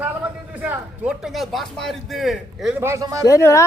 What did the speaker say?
చాలా మందిని చూసా. చూడటం కాదు, భాష మారిద్ది. ఏది భాష మారి?